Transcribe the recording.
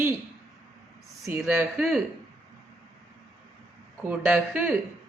Siragu, Kodagu.